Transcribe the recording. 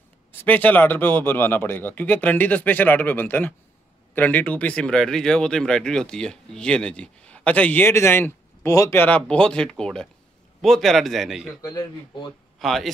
Special order पे वो बनवाना पड़ेगा, क्योंकि करंडी तो स्पेशल आर्डर पे बनता है ना। करंडी 2 पीस एम्ब्रॉयडरी जो है वो तो एम्ब्रॉयडरी होती है। ये लें जी। अच्छा ये डिज़ाइन बहुत प्यारा, बहुत हिट कोड है, बहुत प्यारा डिज़ाइन है ये। कलर भी बहुत। हाँ।